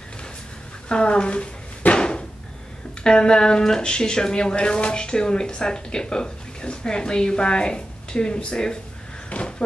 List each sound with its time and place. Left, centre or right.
0.8 s speech: left
2.0 s a sound: left
3.0 s speech: left